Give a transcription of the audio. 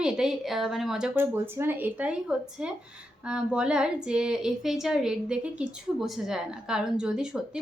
এটাই মানে মজা করে বলছি, মানে এটাই হচ্ছে বলার যে এফএইচআর রেট দেখে কিচ্ছু বোঝা যায় না। কারণ যদি সত্যি